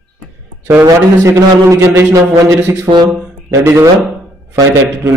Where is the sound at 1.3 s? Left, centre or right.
Right.